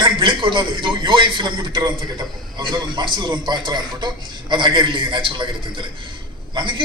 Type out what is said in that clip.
ಬಿಳಿ ಕೂದಲು, ಇದು UI ಫಿಲಮ್ಗೆ ಬಿಟ್ಟಿರುವಂಥ ಗೆಟಪ್. ಅದ್ರಲ್ಲಿ ಒಂದು ಮಾಡಿಸಿದ್ರು ಒಂದು ಪಾತ್ರ ಅಂದ್ಬಿಟ್ಟು ಅದು ಹಾಗೆ ಇರಲಿ, ನ್ಯಾಚುರಲ್ ಆಗಿರುತ್ತೆ ಅಂತೇಳಿ ನನಗೆ.